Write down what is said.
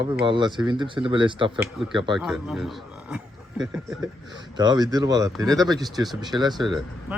Abi vallahi sevindim seni böyle esnaflık yaparken. Tamam, indir balatayı. Ne demek istiyorsun? Bir şeyler söyle.